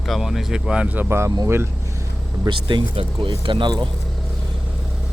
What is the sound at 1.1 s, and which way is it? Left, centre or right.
Speech, right.